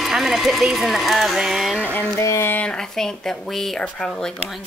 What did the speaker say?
I'm going to put these in the oven, and then I think that we are probably going